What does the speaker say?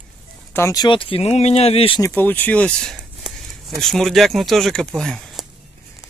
Там четкий. Ну, у меня, видишь, не получилось. Шмурдяк мы тоже копаем.